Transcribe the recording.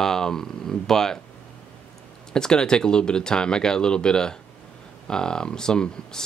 But it's gonna take a little bit of time. I got a little bit of some